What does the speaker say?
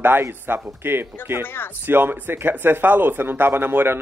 Dá isso, sabe por quê? Porque se homem. Você falou, você não tava namorando.